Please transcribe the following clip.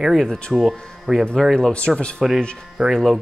Area of the tool where you have very low surface footage, very low